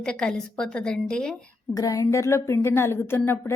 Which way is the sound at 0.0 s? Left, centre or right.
Centre.